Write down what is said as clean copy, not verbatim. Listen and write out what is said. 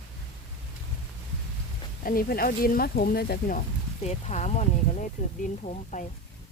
อันนี้เพิ่นเอาดินมาถมเลยจ้ะพี่น้องเศษผาหมอนนี่ก็เลยถือดินถมไป